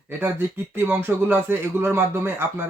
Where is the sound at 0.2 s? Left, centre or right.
Right.